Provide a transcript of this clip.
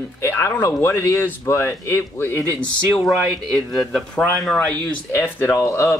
I don't know what it is, but it didn't seal right. The primer I used effed it all up.